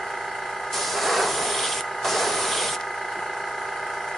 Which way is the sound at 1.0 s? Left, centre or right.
Centre.